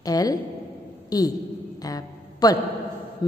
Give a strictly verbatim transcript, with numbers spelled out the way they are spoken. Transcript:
L E, apple.